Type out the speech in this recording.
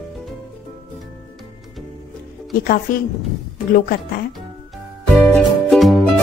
ये काफ़ी ग्लो करता है।